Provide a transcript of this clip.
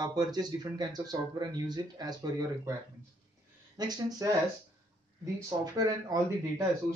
purchase different kinds of software and use it as per your requirements. Next, in SaaS, the software and all the data